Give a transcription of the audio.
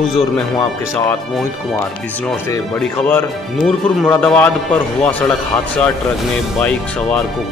और मैं हूं आपके साथ मोहित कुमार। बिजनौर से बड़ी खबर, नूरपुर मुरादाबाद पर हुआ सड़क हादसा, ट्रक ने बाइक सवार को।